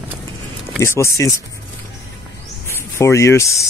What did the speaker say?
This was since 4 years.